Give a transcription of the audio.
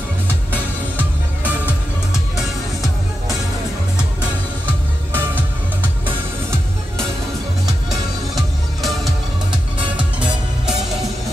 (no speech)